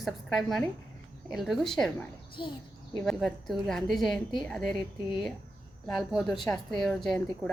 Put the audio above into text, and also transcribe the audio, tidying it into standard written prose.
Subscribe ಮಾಡಿ, ಎಲ್ರಿಗೂ share ಮಾಡಿ. ಇವತ್ತು ಗಾಂಧಿ ಜಯಂತಿ, ಅದೇ ರೀತಿ ಲಾಲ್ ಬಹದ್ದೂರ್ ಶಾಸ್ತ್ರಿಯವ್ರ ಜಯಂತಿ ಕೂಡ.